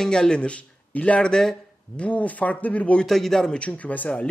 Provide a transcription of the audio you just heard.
Engellenir? İleride bu farklı bir boyuta gider mi? Çünkü mesela